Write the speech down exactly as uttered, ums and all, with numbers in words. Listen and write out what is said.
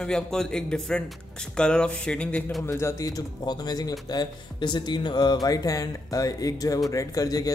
भी आपको एक different colour of shading देखने को मिल जाती है जो बहुत अमेजिंग लगता है। जैसे तीन वाइट है एंड एक जो है वो रेड कर दिया गया।